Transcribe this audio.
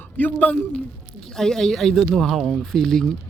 Yung bang, I don't know how I'm feeling.